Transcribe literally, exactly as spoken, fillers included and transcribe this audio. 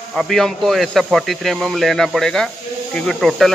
अभी हमको ऐसा forty three M M लेना पड़ेगा क्योंकि टोटल।